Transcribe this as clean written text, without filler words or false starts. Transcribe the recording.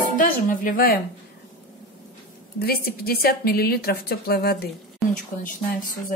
Сюда же мы вливаем 250 мл теплой воды. Начинаем все.